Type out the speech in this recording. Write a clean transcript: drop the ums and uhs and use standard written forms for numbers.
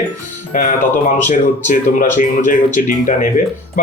তত মানুষের হচ্ছে তোমরা সেই অনুযায়ী হচ্ছে ডিমটা নেবে। বা।